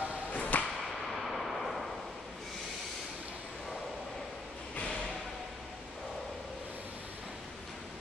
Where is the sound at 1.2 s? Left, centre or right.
Centre.